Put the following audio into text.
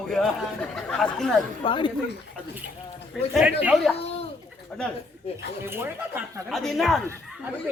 அது என்ன? அது என்ன?